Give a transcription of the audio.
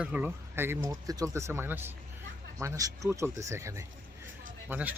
হলো এই মুহূর্তে চলতেছে -2 চলতেছে এখানে, -2।